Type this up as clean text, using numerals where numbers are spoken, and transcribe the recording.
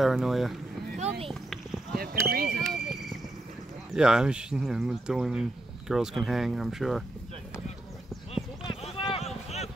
Paranoia. You have good reason. Yeah, I mean, doing girls can hang, I'm sure.